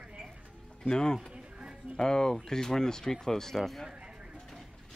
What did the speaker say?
No. Oh, because he's wearing the street clothes stuff.